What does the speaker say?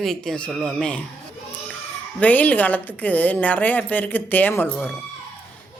வைத்தியம் சொல்லுவோமே. வெயில் காலத்துக்கு நிறையா பேருக்கு தேமல் வரும்.